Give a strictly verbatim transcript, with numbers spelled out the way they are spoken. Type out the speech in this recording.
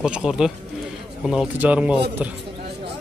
Кочкорду он алты жарымга алыптыр.